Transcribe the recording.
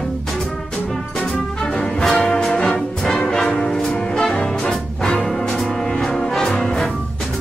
(no speech)